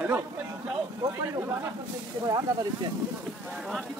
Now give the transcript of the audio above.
देखो यार ज्यादा रिस्क है।